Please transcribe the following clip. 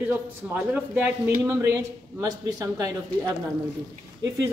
Is of smaller of that minimum range, must be some kind of the abnormality. If is